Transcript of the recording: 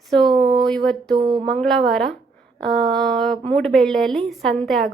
So ಇವತ್ತು ಮಂಗಳವಾರ ಮೂಡುಬೆಳ್ಳೆಯಲ್ಲಿ ಸಂತೆ.